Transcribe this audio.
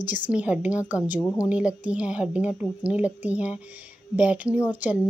जिसमें हड्डियां कमज़ोर होने लगती हैं, हड्डियां टूटने लगती हैं, बैठने और चलने।